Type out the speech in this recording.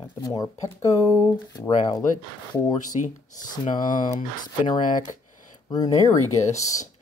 Got the Morpeko, Rowlet, Horsea, Snom, Spinarak, Runerigus.